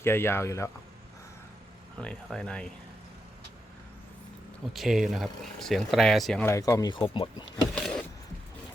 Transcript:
กียร์ยาวอยู่แล้ว อะไรภายใน โอเคนะครับ เสียงแตรเสียงอะไรก็มีครบหมดนะ